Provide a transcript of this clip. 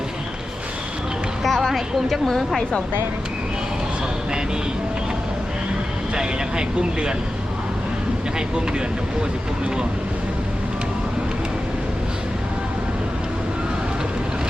กะว่าให้กุมจักมือไผ่สองแต่นะ สองแต่นี่ ใจก็ยังให้กุ้มเดือน ยังให้กุ้มเดือนแต่บ่ฮู้ว่าสิกุ้มหรือบ่